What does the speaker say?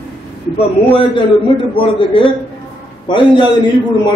இப்போ 3500 மீட்டர் போகிறதுக்கு 15வது நிதிக்குழு.